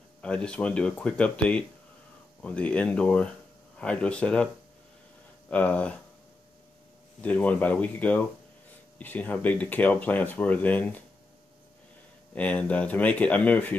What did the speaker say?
I just want to do a quick update on the indoor hydro setup. Did one about a week ago. You seen how big the kale plants were then. And to make it, I remember if you